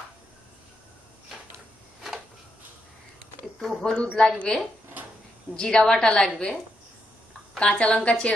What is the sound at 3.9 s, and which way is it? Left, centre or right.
Speech, left.